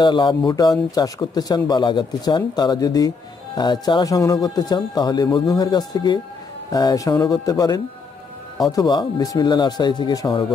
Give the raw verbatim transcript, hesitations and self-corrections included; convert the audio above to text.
লামভুটান চাষ করতে চান বা লাগাতে চান, তারা যদি চারা সংগ্রহ করতে চান তাহলে মজনু ভাইয়ের কাছ থেকে সংগ্রহ করতে পারেন অথবা বিসমিল্লাহ নার্সারি থেকে সংগ্রহ।